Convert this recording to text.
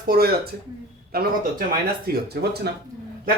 4 হয়ে যাচ্ছে, তার মানে কত হচ্ছে? -3 হচ্ছে, হচ্ছে না? দেখো।